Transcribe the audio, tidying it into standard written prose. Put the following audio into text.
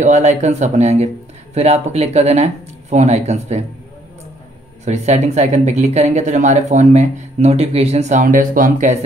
all icons अपने आएंगे, फिर आपको क्लिक कर देना है फ़ोन आइकन्स पे, sorry settings icon पे क्लिक करेंगे तो जो हमारे फ़ोन में नोटिफिकेशन साउंड है उसको हम कैसे